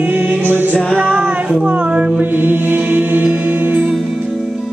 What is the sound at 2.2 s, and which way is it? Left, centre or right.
Music, right.